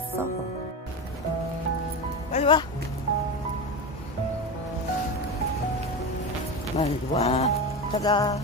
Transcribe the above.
빨리 와. 빨리 와. 가자.